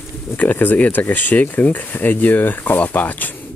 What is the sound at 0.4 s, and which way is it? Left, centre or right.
Speech, left.